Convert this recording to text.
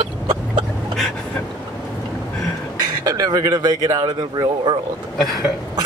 I'm never going to make it out in the real world.